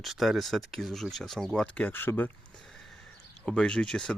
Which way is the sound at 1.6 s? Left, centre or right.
Centre.